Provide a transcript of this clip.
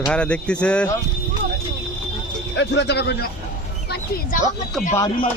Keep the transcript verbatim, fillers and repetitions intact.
ভাইরা দেখতেছে। বাড়ি।